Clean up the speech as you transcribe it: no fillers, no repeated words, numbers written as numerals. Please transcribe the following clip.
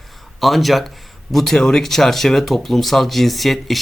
Ancak bu teorik çerçeve toplumsal cinsiyet